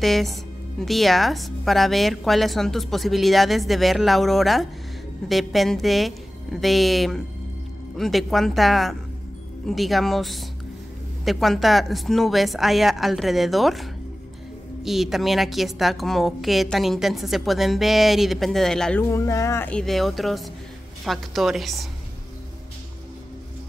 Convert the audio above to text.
Días para ver cuáles son tus posibilidades de ver la aurora. Depende de cuánta, digamos, de cuántas nubes haya alrededor. Y también aquí está como qué tan intensas se pueden ver y depende de la luna y de otros factores.